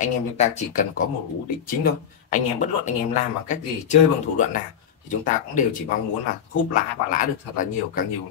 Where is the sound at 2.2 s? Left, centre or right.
Centre.